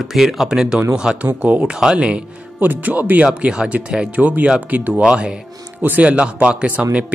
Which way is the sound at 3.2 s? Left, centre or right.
Right.